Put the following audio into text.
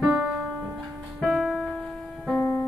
(no speech)